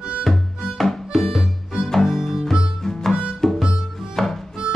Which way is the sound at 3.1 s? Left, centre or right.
Right.